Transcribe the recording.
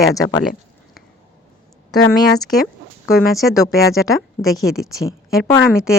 পেঁয়াজা বলে। তো আমি আজকে কই মাছের দো পেঁয়াজাটা দেখিয়ে দিচ্ছি। এরপর আমি তেল